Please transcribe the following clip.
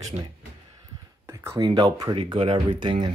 Excuse me. They cleaned out pretty good everything in